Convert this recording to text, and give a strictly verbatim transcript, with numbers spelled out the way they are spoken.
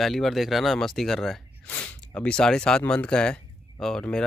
पहली बार देख रहा है ना, मस्ती कर रहा है। अभी साढ़े सात मंथ का है और मेरा।